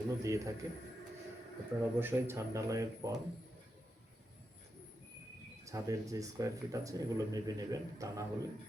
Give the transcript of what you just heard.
দিয়ে থাকে। আপনারা অবশ্যই ছাদ ঢালাইয়ের পর ছাদের যে স্কোয়ার ফিট আছে এগুলো মেপে নেবেন, তা না হলে।